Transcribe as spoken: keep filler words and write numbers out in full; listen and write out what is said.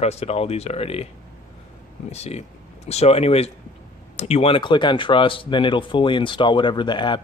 Trusted all these already. Let me see. So anyways, you want to click on trust, then it'll fully install whatever the app